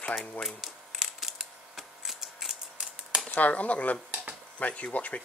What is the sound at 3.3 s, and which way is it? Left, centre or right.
Speech, left.